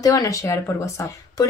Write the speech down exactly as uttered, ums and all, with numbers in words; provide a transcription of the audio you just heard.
Te van a llegar por WhatsApp. Por